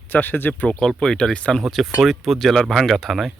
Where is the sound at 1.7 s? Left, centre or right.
Centre.